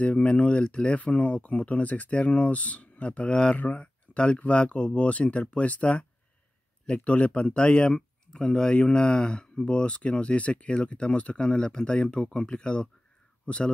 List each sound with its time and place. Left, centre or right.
0.0 s speech: left